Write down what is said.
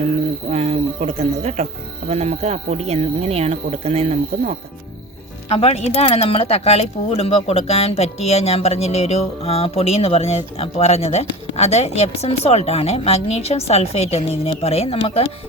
കൊടുക്കുന്നത് കേട്ടോ. അപ്പോൾ നമുക്ക് ആ പൊടി എങ്ങനെയാണ് കൊടുക്കുന്നതെന്ന് നമുക്ക് നോക്കാം. അപ്പോൾ ഇതാണ് നമ്മൾ തക്കാളി പൂവിടുമ്പോൾ കൊടുക്കാൻ പറ്റിയ, ഞാൻ പറഞ്ഞില്ലേ ഒരു പൊടിയെന്ന് പറഞ്ഞത്. അത് എപ്സം സോൾട്ടാണ്. മഗ്നീഷ്യം സൾഫേറ്റ് എന്ന് ഇതിനെ പറയും. നമുക്ക്